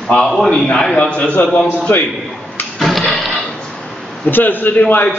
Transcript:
好，问你哪一条折射光是最远？这是另外一。